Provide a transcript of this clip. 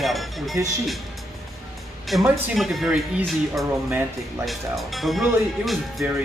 With his sheep. It might seem like a very easy or romantic lifestyle, but really it was very